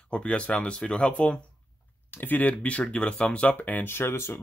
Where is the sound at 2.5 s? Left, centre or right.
Left.